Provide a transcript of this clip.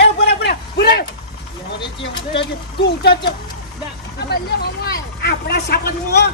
તું ઉતર. આપણા સાપનમાં.